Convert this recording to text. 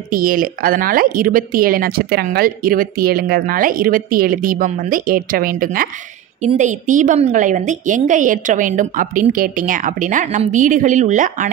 7. அதனால் 27 நட்சத்திரங்கள் 27ங்கிறதுனால 27 தீபம் வந்து ஏற்ற வேண்டுங்க. இந்த தீபங்களை வந்து எங்கே ஏற்ற வேண்டும் அப்படின்னு கேட்டிங்க அப்படின்னா நம் வீடுகளில் உள்ள